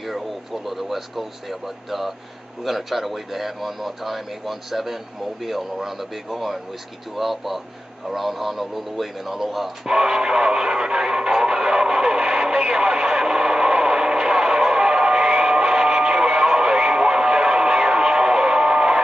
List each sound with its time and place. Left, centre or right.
0.7 s speech: centre
9.8 s music: centre